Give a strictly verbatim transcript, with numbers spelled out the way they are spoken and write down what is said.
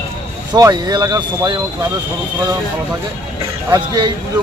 সবাই, এই এলাকার সবাই এবং ক্লাবের সদস্যরা যেন ভালো থাকে। আজকে এই পুজো।